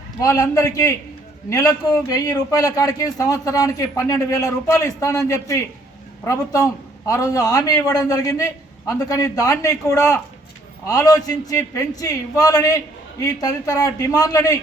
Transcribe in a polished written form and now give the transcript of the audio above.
వాళ్ళందరికీ నెలకు 1000 రూపాయల కాడికి సంవత్సరానికి 12,000 రూపాయలు ఇస్తానని చెప్పి ప్రభుత్వం ఆ రోజు హామీ ఇవ్వడం జరిగింది. అందుకని దాన్ని కూడా ఆలోచించి పెంచి ఇవ్వాలని ఈ తదితర డిమాండ్లని.